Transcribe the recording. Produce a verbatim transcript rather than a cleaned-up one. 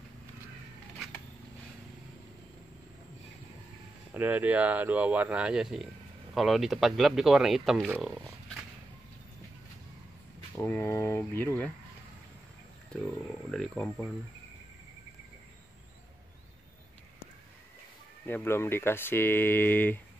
Ada dia dua warna aja sih. Kalau di tempat gelap dia warna hitam tuh. Ungu biru ya. Tuh udah di kompon. Dia belum dikasih.